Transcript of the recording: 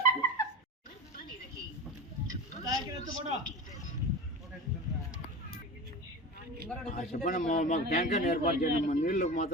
చెప్పండి, మాకు ట్యాంకర్ ఏర్పాటు చేయండి, మా నీళ్ళు మాత్రం.